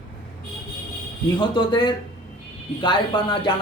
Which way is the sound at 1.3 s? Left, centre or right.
Centre.